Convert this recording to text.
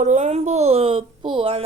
Bu.